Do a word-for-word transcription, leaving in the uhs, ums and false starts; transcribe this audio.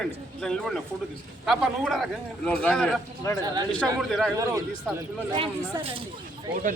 ఇట్లా నిలబడి ఫోటో తీసుకో. రాపా, నువ్వు కూడా రా. కృష్ణమూర్తి రా, ఎవరో తీస్తారు పిల్లలు ఎవరన్నా.